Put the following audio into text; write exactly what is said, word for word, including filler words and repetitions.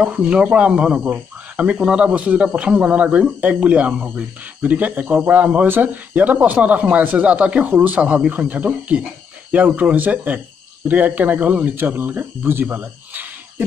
শূন্যৰ পৰা আৰম্ভ নকৰোঁ, আমি কোনো এটা বস্তু যেতিয়া প্ৰথম গণনা কৰিম, এক বুলি আৰম্ভ কৰিম। গতিকে একৰ পৰা আৰম্ভ হৈছে। ইয়াতে প্ৰশ্ন এটা সোমাই আছে যে আটাইতকৈ সৰু স্বাভাৱিক সংখ্যাটো কি? ইয়াৰ উত্তৰ হৈছে এক। গতিকে এক কেনেকৈ হ'ল, নিশ্চয় আপোনালোকে বুজি পালে।